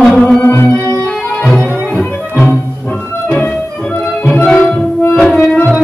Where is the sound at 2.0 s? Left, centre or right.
Left.